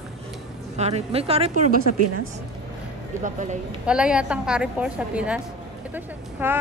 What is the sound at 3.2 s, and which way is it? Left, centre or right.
Speech, right.